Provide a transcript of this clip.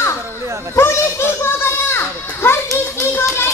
Police ठीक हो गया, हर चीज ठीक हो जाएगी।